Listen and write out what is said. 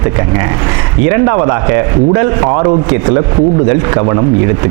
எடுத்துக்கங்க. இரண்டாவதாக உடல் ஆரோக்கியத்தில் கூடுதல் கவனம் எடுத்து.